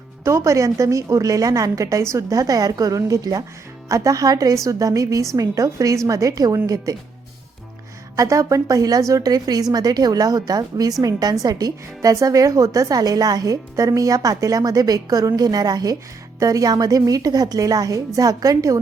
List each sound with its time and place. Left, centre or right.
0.3 s a woman's voice: right
8.1 s a woman's voice: right
12.1 s a woman's voice: right